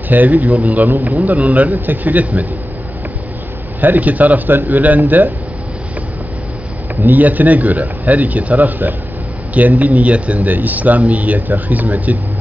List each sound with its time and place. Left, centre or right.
0.1 s speech: right
3.8 s speech: right
4.5 s speech: right
5.0 s speech: right
7.0 s speech: right